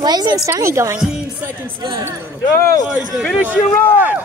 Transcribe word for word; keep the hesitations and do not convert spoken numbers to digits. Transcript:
Why isn't Sunny going? fifteen seconds left. Go! Finish your run!